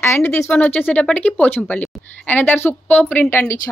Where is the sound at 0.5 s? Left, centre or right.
Left.